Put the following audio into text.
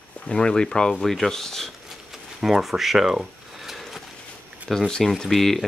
And really probably just more for show. Doesn't seem to be